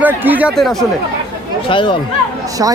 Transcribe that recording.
কি জাতের আসলে? সাইওয়াল।